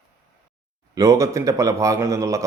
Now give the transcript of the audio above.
ലോകത്തിന്റെ പല ഭാഗങ്ങളിൽ നിന്നുള്ള.